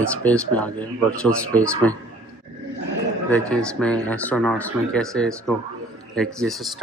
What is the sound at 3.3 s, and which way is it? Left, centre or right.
Speech, centre.